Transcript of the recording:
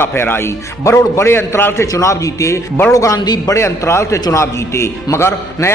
फहराई। वरुण बड़े अंतराल से चुनाव जीते, वरुण गांधी बड़े अंतराल से चुनाव जीते, मगर नया।